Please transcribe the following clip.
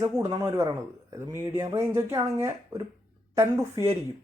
കൂടുന്നാണ് അവർ പറയണത്. അത് മീഡിയം റേഞ്ചൊക്കെ ആണെങ്കിൽ ഒരു 10 റുപ്പി ആയിരിക്കും.